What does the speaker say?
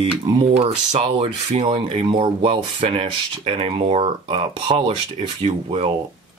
More solid feeling, a more well-finished, and a more polished, if you will,